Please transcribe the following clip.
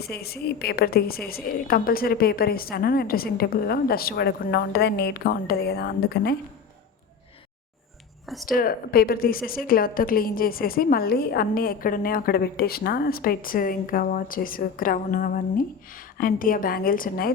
తీసేసి పేపర్ తీసేసి compulsory paper ఇస్తాను డ్రెస్సింగ్ టేబుల్లో, డస్ట్ పడకుండా ఉంటుంది అండ్ నీట్గా ఉంటుంది కదా, అందుకనే ఫస్ట్ పేపర్ తీసేసి క్లాత్తో క్లీన్ చేసేసి మళ్ళీ అన్నీ ఎక్కడున్నాయో అక్కడ పెట్టేసిన. స్పెట్స్ ఇంకా వాచెస్, క్రౌన్ అవన్నీ. అండ్ తియా బ్యాంగిల్స్ ఉన్నాయి.